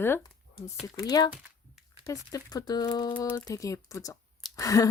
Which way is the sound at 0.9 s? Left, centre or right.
Left.